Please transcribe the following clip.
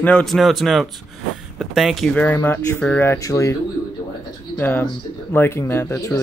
Notes, notes, notes. But thank you very much for actually liking that. That's really